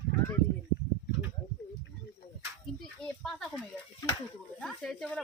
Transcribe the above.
আমাদের এদিকে নেই। কিন্তু এ পাতা কমে গেছে, শীত হয়েছে বলে না? শীত হয়েছে বলে।